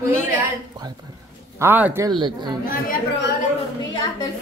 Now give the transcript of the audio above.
Mire. ¿Cuál perro? Ah, aquel. No había probado la tortilla hasta el